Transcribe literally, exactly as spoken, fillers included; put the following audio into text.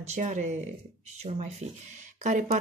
Financiare și ce mai fi, care